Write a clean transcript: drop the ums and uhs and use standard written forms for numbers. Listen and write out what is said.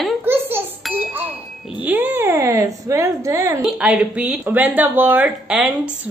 Quizzes E A. Yes, well done. I repeat, when the word ends